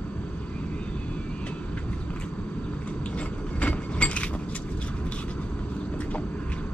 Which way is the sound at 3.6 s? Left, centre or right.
Left.